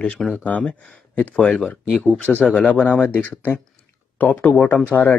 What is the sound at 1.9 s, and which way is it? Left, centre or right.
Speech, centre.